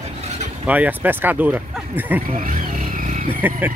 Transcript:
Aí as pescadoras.